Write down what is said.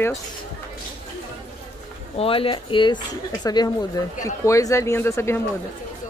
Preço. Olha essa bermuda. Que coisa linda essa bermuda.